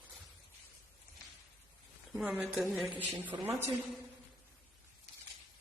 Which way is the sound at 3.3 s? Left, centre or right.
Right.